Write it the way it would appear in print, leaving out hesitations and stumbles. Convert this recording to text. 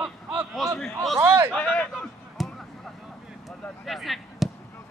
Right.